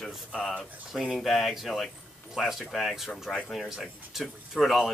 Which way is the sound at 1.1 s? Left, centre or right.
Centre.